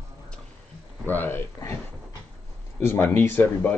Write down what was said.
Right. This is my niece, everybody.